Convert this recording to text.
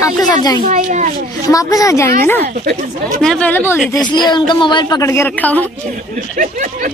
आपके साथ जाएंगे, हम आपके साथ जाएंगे ना, मैंने पहले बोल दी थी, इसलिए उनका मोबाइल पकड़ के रखा हूँ।